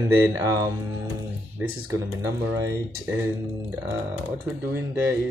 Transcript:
And then this is going to be Numerade, and what we're doing there